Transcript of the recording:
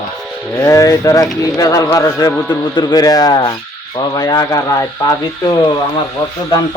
এই তোরা কি বেজাল পারস রে বুতুর বুতুর কইরা? ও ভাই, আগা রায় পাবি তো আমার কত দাম।